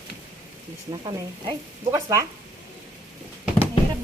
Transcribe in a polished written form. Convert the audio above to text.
Alis na kami. Ay, bukas ba? Mahirap.